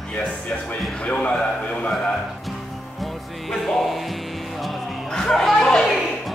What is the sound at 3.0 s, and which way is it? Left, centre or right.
Music, centre.